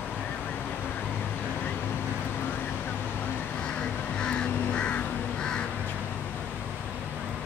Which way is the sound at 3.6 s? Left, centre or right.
Left.